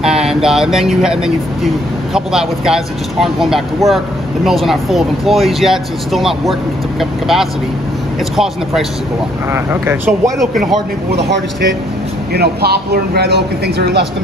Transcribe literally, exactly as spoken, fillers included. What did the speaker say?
And, uh, and then you and then you, you couple that with guys that just aren't going back to work. The mills are not full of employees yet, so it's still not working to capacity. It's causing the prices to go up. Ah, okay. So white oak and hard maple were the hardest hit. You know, poplar and red oak and things are in less demand.